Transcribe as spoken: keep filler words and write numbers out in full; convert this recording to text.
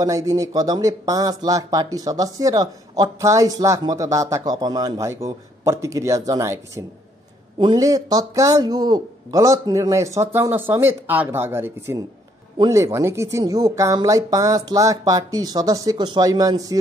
बनाइदिने कदमले पाँच लाख पार्टी सदस्य र अट्ठाइस लाख मतदाताको अपमान भएको प्रतिक्रिया जनाएकी छिन्। उनले तत्काल यो गलत निर्णय सच्याउन समेत आग्रह गरेकी छिन्। उनले भनेकी छिन्, यो कामलाई पाँच लाख पार्टी सदस्यको स्वाभिमान।